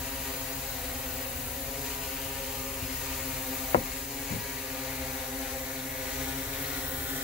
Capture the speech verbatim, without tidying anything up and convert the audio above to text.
(no speech)